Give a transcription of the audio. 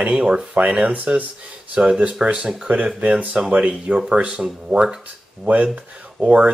Money or finances. So this person could have been somebody your person worked with, or